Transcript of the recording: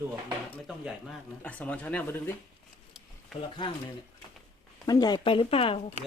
ดวกนะไม่ต้องใหญ่มากนะอ่ะสมอนชาแนลมาดึงดิ คนละข้างเลยเนี่ย มันใหญ่ไปหรือเปล่า